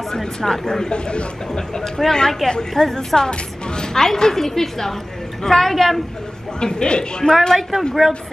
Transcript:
And it's not good. We don't like it because of the sauce. I didn't taste any fish though. Try again. Fish. I like the grilled fish.